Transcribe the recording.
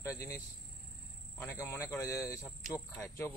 একটা জিনিস অনেকে মনে করে যে এসব চোখ খায়, চোখ।